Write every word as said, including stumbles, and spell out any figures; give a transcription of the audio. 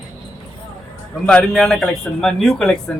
ரொம்ப அருமையான கலெக்ஷன்மா, new collection.